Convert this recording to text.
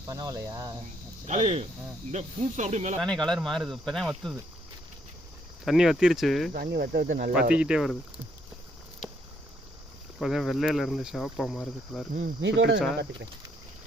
பனவலையா? இந்த ஃப்ரூட்ஸ் அப்படியே மேல. தானே கலர் மாறுது, இப்பதான் வத்துது. தண்ணி வத்திருச்சு. தண்ணி வத்த வத்த நல்லா. வத்திக்கிட்டே வருது. இப்போதான் வெள்ளையில இருந்து சிவப்பா மாறுது கலர். நீ கூட நான் பார்த்துக்கிறேன்.